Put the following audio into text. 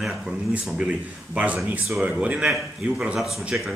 Nekako nismo bili baš za njih sve ove godine i upravo zato smo čekali.